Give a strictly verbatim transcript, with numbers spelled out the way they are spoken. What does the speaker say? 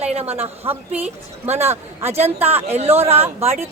అయిన మన హంపి, మన అజంతా, ఎల్లోరా వాటి.